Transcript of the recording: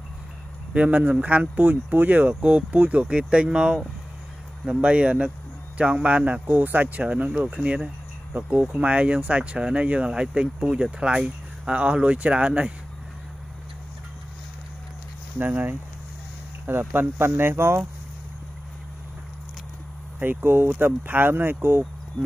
វាមិនសំខាន់ពូជពូជទេគោពូជក៏គេទិញមកដើម្បីនឹកចង់បានតែគោសាច់ច្រើនហ្នឹងដូចគ្នាដែរបើគោខ្មែរយើងសាច់ច្រើនហើយយើងឥឡូវទិញពូជទៅថ្លៃហើយអស់លុយច្រើនហើយហ្នឹងហើយតែប៉ិននេះមកហើយគោទៅផើមហ្នឹងគោ។